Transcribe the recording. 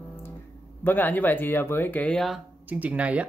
Vâng ạ, như vậy thì với cái chương trình này á.